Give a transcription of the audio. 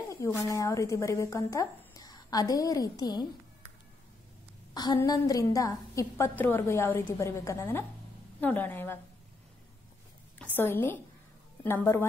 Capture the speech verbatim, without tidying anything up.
ಇವುಗಳನ್ನ ಯಾವ ರೀತಿ ಬರಿಬೇಕಂತ. ಅದೇ ರೀತಿ ಹನ್ನೊಂದರಿಂದ ಇಪ್ಪತ್ತರವರೆಗೂ ಯಾವ ರೀತಿ ಬರಿಬೇಕನ್ನೋದನ್ನು ನೋಡೋಣ ಇವಾಗ. ಸೊ ಇಲ್ಲಿ ನಂಬರ್ ಒನ್.